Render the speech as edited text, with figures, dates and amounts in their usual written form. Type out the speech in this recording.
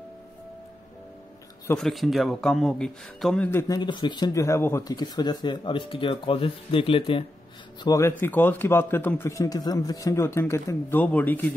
So friction जो है वो कम होगी। तो हम देखते हैं कि जो फ्रिक्शन जो है वो होती किस वजह से है। अब इसकी जो है कॉजेज देख लेते हैं। सो अगर इसकी कॉज की बात करें तो हम फ्रिक्शन जो होती है, हम कहते हैं दो बॉडी की।